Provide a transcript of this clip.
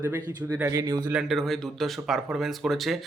দেবে। কিছুদিন আগে নিউজিল্যান্ডের হয়ে দুর্ধর্ষ পারফরমেন্স করেছে।